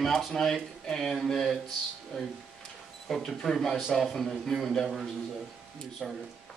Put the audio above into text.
Out tonight, and that I hope to prove myself in the new endeavors as a new sergeant.